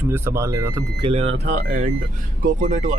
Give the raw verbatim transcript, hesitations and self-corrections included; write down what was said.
मुझे सामान लेना था, बुके लेना था एंड कोकोनट।